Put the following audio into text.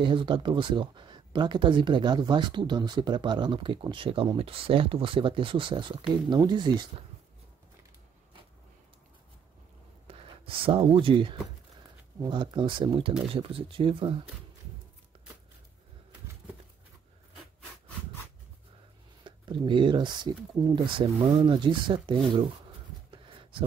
Resultado para você, ó. Para quem está desempregado, vai estudando, se preparando, porque quando chegar o momento certo, você vai ter sucesso, ok? Não desista. Saúde. Vamos lá, Câncer, muita energia positiva. Primeira, segunda semana de setembro. Essa